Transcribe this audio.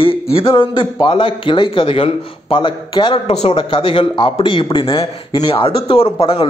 இதுல இருந்து பல கிளை கதைகள், பல கேரக்டர்ஸோட கதைகள் அப்படி இப்படின்னு இனி அடுத்து வரும் படங்கள்.